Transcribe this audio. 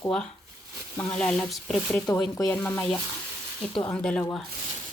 Mga lalabs, preprituhin ko yan mamaya. Ito ang dalawa.